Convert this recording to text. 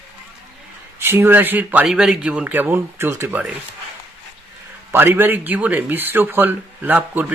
সিংহ রাশির পারিবারিক জীবন কেমন চলতে পারে? পারিবারিক জীবনে মিশ্র ফল লাভ করবে।